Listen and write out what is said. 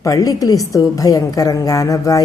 పళ్ళికిలిస్తూ భయంకరంగా నవ్వాయి.